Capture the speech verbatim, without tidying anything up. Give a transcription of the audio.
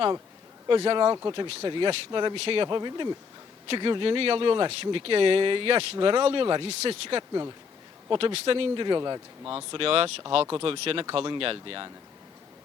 Ama özel halk otobüsleri yaşlılara bir şey yapabildi mi? Tükürdüğünü yalıyorlar. Şimdi e, yaşlıları alıyorlar. Hiç ses çıkartmıyorlar. Otobüsten indiriyorlardı. Mansur Yavaş halk otobüslerine kalın geldi yani.